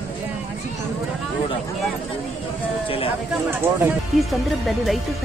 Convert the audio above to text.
ಈ ಸಂದರ್ಭದಲ್ಲಿ ರೈತ.